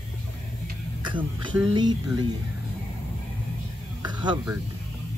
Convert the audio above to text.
Completely covered.